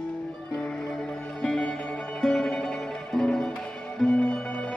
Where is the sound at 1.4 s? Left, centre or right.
Centre.